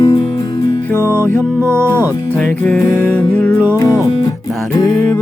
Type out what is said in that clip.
표현 못할 긍휼로 나를.